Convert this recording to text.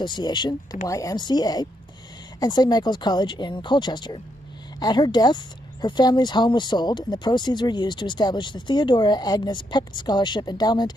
Association, the YMCA, and St. Michael's College in Colchester. At her death, her family's home was sold, and the proceeds were used to establish the Theodora Agnes Peck Scholarship Endowment.